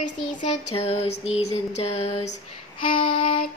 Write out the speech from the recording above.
Knees and toes, knees and toes. Head,